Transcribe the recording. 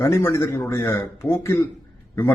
தனி மனிதர்களுடைய போக்கில்.